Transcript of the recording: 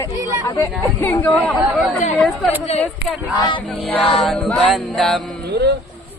అదే ఇంకో ఆత్మీయ అనుబంధం.